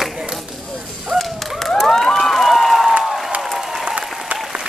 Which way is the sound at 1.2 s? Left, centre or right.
Centre.